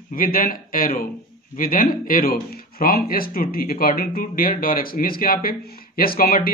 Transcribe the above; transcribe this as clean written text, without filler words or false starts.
With an arrow from S to T according to their direction. Means कि यहाँ पे S comma T.